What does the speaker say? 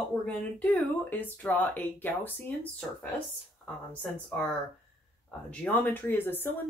What we're going to do is draw a Gaussian surface. Since our geometry is a cylinder,